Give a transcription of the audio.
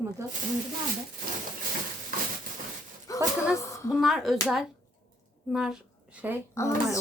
Turuncu nerede? Bakınız, bunlar özel. Bunlar şey normal.